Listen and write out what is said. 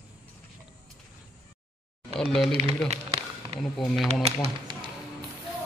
آہ لے لئی فیڈ، اوہنوں پاؤندے ہاں ہن آپاں۔